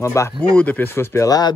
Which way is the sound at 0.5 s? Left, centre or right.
Left.